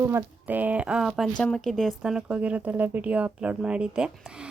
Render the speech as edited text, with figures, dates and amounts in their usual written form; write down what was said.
ಮತ್ತು ಪಂಚಮುಖಿ ದೇವಸ್ಥಾನಕ್ಕೆ ಹೋಗಿರೋದೆಲ್ಲ video upload ಮಾಡಿದ್ದೆ.